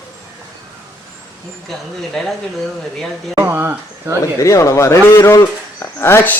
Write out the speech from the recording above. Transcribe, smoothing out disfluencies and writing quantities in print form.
அங்கே டைலாக் எழுதுறது ரியாலிட்டியா. உனக்கு தெரியும் வேணாமா? Ready, roll, action.